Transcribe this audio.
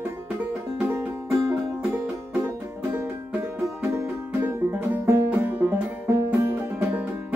(no speech)